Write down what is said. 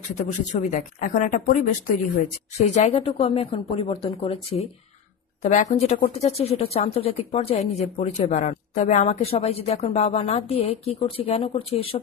একসাথে বসে ছবি দেখে। এখন একটা পরিবেশ তৈরি হয়েছে, সেই জায়গাটুকু আমি এখন পরিবর্তন করেছি। তবে এখন যেটা করতে চাচ্ছি সেটা হচ্ছে আন্তর্জাতিক পর্যায়ে নিজের পরিচয় বাড়ানো। তবে আমাকে সবাই যদি এখন বাবা না দিয়ে কি করছি কেন করছি এসব।